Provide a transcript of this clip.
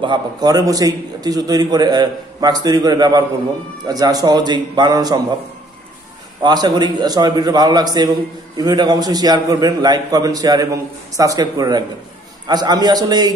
ঘরে বসেই টিস্যু তৈরি করে মাস্ক তৈরি করে ব্যবহার করব, যা সহজেই বানানো সম্ভব। আশা করি সবাই ভিডিও ভালো লাগছে এবং এই ভিডিওটাকে অবশ্যই শেয়ার করবেন, like, comment, share এবং সাবস্ক্রাইব করে রাখবেন। আর আমি আসলে এই